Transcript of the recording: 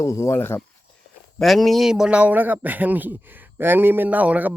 ลงหัวแล้วครับ แปลงนี้บ่เน่านะครับ แปลงนี้ไม่เน่านะครับ